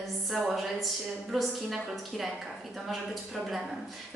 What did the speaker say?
założyć bluzki na krótki rękaw i to może być problemem.